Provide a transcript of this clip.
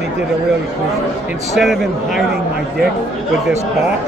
He did a really cool, instead of him hiding my dick with this box.